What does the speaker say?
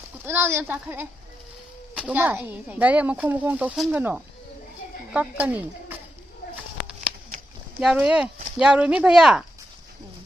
ꯀꯨꯇꯨꯅꯥꯎꯗꯤ ꯌꯥꯝ ꯆꯥꯈꯠꯂꯦ꯫ ꯇꯣꯃꯥ, ꯗꯥꯏꯔꯦꯛ ꯃꯈꯣꯡ ꯃꯈꯣꯡ ꯇꯧꯁꯟꯒꯅꯣ꯫ ꯀꯛꯀꯅꯤ꯫ ꯌꯥꯔꯣꯏꯌꯦ꯫ ꯌꯥꯔꯣꯏ ꯃꯤ ꯚꯩꯌꯥ꯫